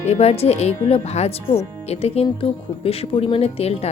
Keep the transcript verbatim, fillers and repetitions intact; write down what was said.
এবার যে এইগুলো ভাজবো, এতে কিন্তু খুব বেশি পরিমাণে তেল।